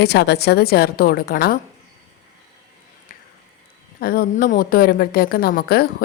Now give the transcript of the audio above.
ചതച്ചത് ചേർത്ത് കൊടുക്കണം. അതൊന്ന് മൂത്ത് വരുമ്പോഴത്തേക്ക് നമുക്ക്